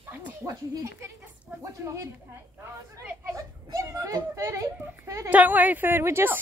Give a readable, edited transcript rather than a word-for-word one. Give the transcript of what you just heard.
Watch your head. Watch your head. Ferdy, Ferdy. Don't worry, Ferd, we're just